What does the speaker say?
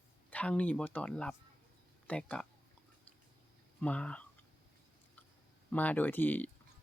ทางนี้บ่ต้อนรับ แต่ก็มา มาโดยที่